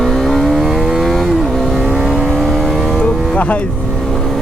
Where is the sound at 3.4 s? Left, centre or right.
Left.